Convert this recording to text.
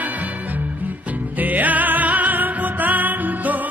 Te amo tanto.